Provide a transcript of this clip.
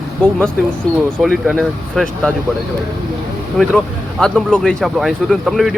બહુ મસ્ત એવું સોલિડ અને ફ્રેશ તાજું પડે છે ભાઈ. તો મિત્રો, આજનો બ્લોગ રહી છે આપણો અહીં સુધી. તમને વિડીયો.